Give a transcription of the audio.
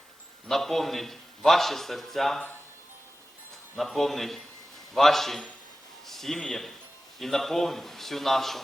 Наповнить ваші серця, наповнить ваші сім'ї і наповнить всю нашу.